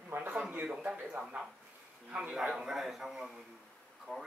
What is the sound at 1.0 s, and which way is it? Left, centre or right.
A man's voice, centre.